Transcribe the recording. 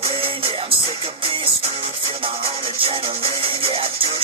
Yeah, I'm sick of being screwed, feel my own adrenaline. Yeah, I do.